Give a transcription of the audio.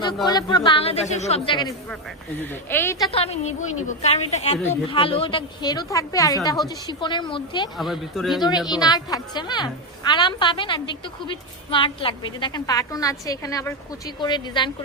করলে পুরো বাংলাদেশের সব জায়গায় নিতে পারবেন। এইটা তো আমি নিবই নিব, কারণ এটা এত ভালো। এটা ঘেরও থাকবে, আর এটা হচ্ছে শিফনের মধ্যে, আবার ভিতরে ভিতরে ইনার থাকছে। হ্যাঁ, আরাম পাবেন আর দেখতে খুবই স্মার্ট লাগবে। যে দেখেন বাটন আছে এখানে, আবার কুচি করে ডিজাইন করে।